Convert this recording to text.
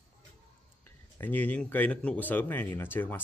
Đấy, như những cây nứt nụ sớm này thì là chơi hoa.